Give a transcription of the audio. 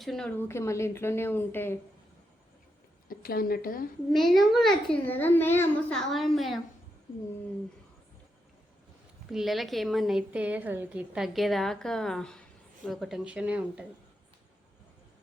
కూర్చున్నాడు ఊకే మళ్ళీ ఇంట్లోనే ఉంటే అట్లా అన్నట్టుగా. మేడం కూడా వచ్చింది కదా మేడం, సావాలి మేడం. పిల్లలకి ఏమన్నా అయితే అసలుకి తగ్గేదాకా ఒక టెన్షనే ఉంటుంది.